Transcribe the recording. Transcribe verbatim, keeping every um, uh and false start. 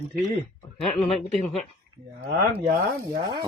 ที ฮะนั่นไหนกูตีฮะ ยังยังยัง.